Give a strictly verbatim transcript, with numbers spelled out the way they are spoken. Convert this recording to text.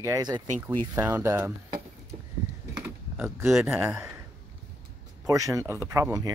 Guys, I think we found um, a good uh, portion of the problem here.